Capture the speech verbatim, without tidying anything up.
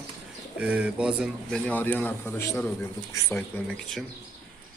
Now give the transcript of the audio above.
Ee, bazen beni arayan arkadaşlar oluyordu kuş sahiplenmek için.